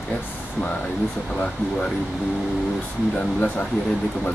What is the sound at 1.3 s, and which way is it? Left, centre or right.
Speech, centre.